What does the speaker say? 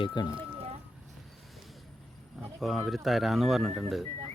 അപ്പോൾ അവർ തരാമെന്ന് പറഞ്ഞിട്ടുണ്ട്.